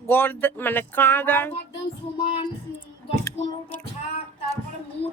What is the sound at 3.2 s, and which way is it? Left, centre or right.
Music, centre.